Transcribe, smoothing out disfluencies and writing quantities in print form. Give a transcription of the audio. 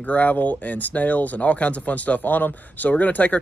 Gravel and snails and all kinds of fun stuff on them. So we're going to take our